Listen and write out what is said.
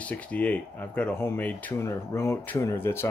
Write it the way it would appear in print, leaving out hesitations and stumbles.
68. I've got a homemade tuner, remote tuner that's